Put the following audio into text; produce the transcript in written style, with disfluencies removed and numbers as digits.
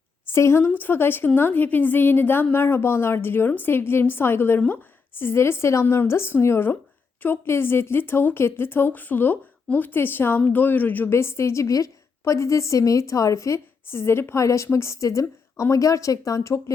Seyhan'ın Mutfak Aşkı'ndan hepinize yeniden merhabalar diliyorum. Sevgilerimi, saygılarımı sizlere selamlarımı da sunuyorum. Çok lezzetli tavuk etli, tavuk sulu, muhteşem, doyurucu, besleyici bir patates yemeği tarifi sizlere paylaşmak istedim. Ama gerçekten çok